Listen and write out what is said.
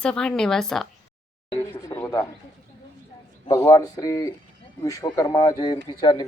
चव्हाण, नेवासा. सर्वदा. भगवान श्री विश्वकर्मा जयंतीच्या.